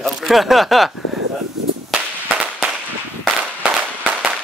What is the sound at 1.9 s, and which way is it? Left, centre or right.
Firecracker, right.